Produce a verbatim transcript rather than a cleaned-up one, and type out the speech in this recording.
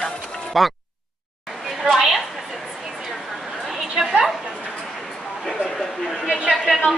Bonk. Ryan? He check back? You check back on.